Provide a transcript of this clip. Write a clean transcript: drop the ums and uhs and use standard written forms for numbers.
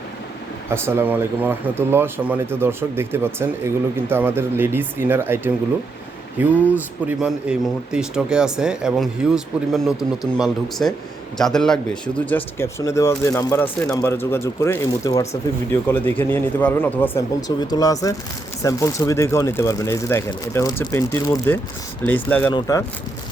আসসালামু আলাইকুম রহমতুল্লাহ। সম্মানিত দর্শক, দেখতে পাচ্ছেন এগুলো কিন্তু আমাদের লেডিস ইনার আইটেমগুলো হিউজ পরিমাণ এই মুহূর্তে স্টকে আছে এবং হিউজ পরিমাণ নতুন নতুন মাল ঢুকছে। যাদের লাগবে শুধু জাস্ট ক্যাপশনে দেওয়া যে নাম্বার আছে, নাম্বারে যোগাযোগ করে এই মুহূর্তে হোয়াটসঅ্যাপে ভিডিও কলে দেখে নিয়ে নিতে পারবেন, অথবা স্যাম্পল ছবি তোলা আছে, স্যাম্পল ছবি দেখেও নিতে পারবেন। এই যে দেখেন, এটা হচ্ছে পেন্টির মধ্যে লেস লাগানোটা।